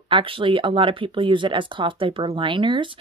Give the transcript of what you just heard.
Actually, a lot of people use it as cloth diaper liners.